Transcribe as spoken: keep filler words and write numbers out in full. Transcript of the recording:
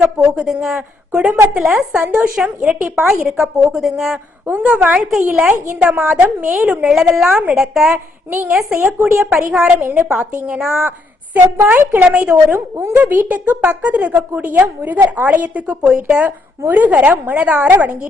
போகுதுங்க. குடும்பத்துல சந்தோஷம் இரட்டிப்பா இருக்க போகுதுங்க. உங்க வாழ்க்கையில இந்த மாதம் மேலும் நல்லதெல்லாம் நடக்க நீங்க செய்யக்கூடிய பரிகாரம் என்ன பாத்தீங்கன்னா, செவ்வாய்க்கிழமை தோறும் உங்க வீட்டுக்கு பக்கத்துல இருக்கக்கூடிய முருகர் ஆலயத்துக்கு போயிட்டு முருகரை மனதார வணங்கி.